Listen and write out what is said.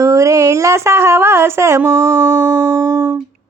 నూరేళ్ల సహవాసము.